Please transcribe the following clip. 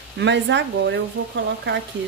Mas agora eu vou colocar aqui,